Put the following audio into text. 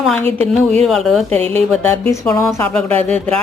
வாங்கி தின்னு உயிர் வாழ்றதோ தெரியல. இப்போ தர்பீஸ் பழம் சாப்பிடக்கூடாது,